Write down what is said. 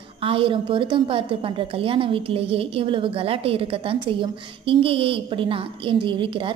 ஆயிரம் பொருத்தம் பார்த்து பண்ற கல்யாண வீட்டிலேயே இவ்வளவு கலாட்டை இருக்கத்தான் செய்யும், இங்கேயே இப்படினா என்று இழுக்கிறார்.